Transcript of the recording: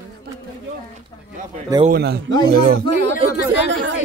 De una o de dos.